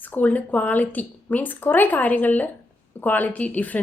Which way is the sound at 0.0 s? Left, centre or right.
Left.